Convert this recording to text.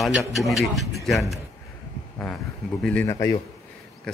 Balak bumili dyan, bumili na kayo.